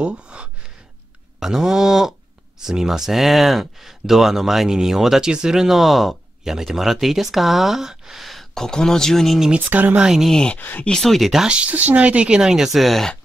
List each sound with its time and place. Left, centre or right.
0.0 s gasp: centre
1.4 s speech: centre
9.6 s speech: right
9.9 s speech: centre
10.9 s speech: centre
11.4 s speech: right
12.4 s speech: centre